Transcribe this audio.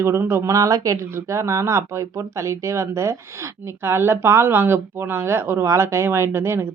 கொடுங்கன்னு ரொம்ப நாளாக கேட்டுட்ருக்கா. நானும் அப்போ இப்போன்னு தள்ளிகிட்டே வந்தேன். இன்னைக்கு காலைல பால் வாங்க போனாங்க. ஒரு வாழைக்காயும் வாங்கிட்டு வந்து எனக்கு.